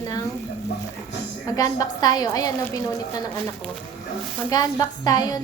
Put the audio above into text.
Mag-unbox tayo. Ayan, no, binunit na ng anak ko. Mag-unbox tayo.